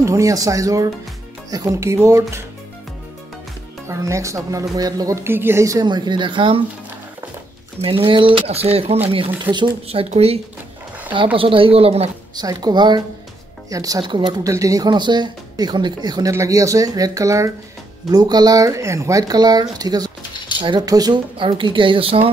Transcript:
ধুনীয়া চাইজৰ এখন কীবৰ্ড। আৰু নেক্সট আপোনালোকৰ ইয়াত লগত কি কি আহিছে মই সেইখিনি দেখাম। মেনুৱেল আছে এখন, আমি এখন থৈছোঁ ছাইড কৰি। তাৰপাছত আহি গ'ল আপোনাৰ ছাইড কভাৰ। ইয়াত side cover total তিনিখন আছে। এইখন ইয়াত লাগি আছে, red colour, blue colour and white colour. ঠিক আছে, ছাইডত থৈছোঁ। আৰু কি কি আহিছে চাওঁ।